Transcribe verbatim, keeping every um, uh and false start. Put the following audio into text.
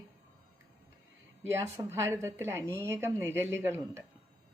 വ്യാസഭാരതത്തിൽ അനേകം നിഴലുകളുണ്ട്.